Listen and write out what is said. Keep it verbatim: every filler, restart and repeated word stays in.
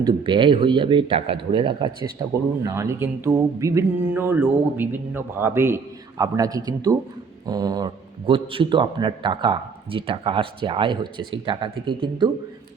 ব্যয় হয়ে যাবে। টাকা ধরে রাখার চেষ্টা করুন, নাহলে কিন্তু বিভিন্ন লোক বিভিন্নভাবে আপনাকে কিন্তু গচ্ছিত আপনার টাকা, যে টাকা আসছে, আয় হচ্ছে, সেই টাকা থেকে কিন্তু।